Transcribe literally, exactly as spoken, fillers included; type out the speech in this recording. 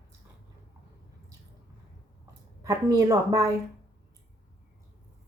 ผัดหมี่รอบบ่าย